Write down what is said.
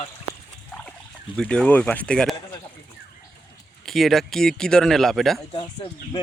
Video ওই পাশ থেকে। কি এটা, কি কি ধরনের লাভ এটা? এটা হচ্ছে।